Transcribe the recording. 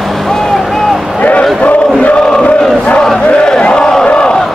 대통령은 사퇴하라!